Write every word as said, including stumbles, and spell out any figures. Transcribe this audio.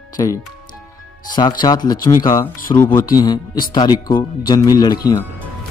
चाहिए। साक्षात लक्ष्मी का स्वरूप होती हैं इस तारीख को जन्मी लड़कियां।